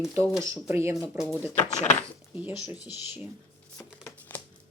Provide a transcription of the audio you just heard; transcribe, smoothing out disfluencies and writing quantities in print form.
Того, що приємно проводити час. Є щось іще.